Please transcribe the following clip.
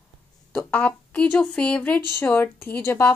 तो आपकी जो फेवरेट शर्ट थी जब आप